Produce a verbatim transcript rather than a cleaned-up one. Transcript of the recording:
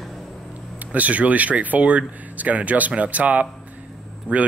This is really straightforward. It's got an adjustment up top. Really,